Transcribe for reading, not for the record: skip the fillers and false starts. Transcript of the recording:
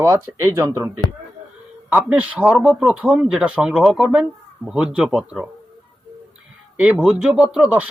আছে এই যন্ত্রটি। আপনি সর্বপ্রথম যেটা সংগ্রহ করবেন ভোজ্যপত্র। এই ভোজ্যপত্র দর্শক।